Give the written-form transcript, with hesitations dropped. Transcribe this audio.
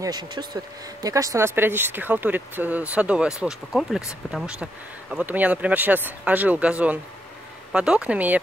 Не очень чувствует. Мне кажется, у нас периодически халтурит садовая служба комплекса, потому что вот у меня, например, сейчас ожил газон под окнами, я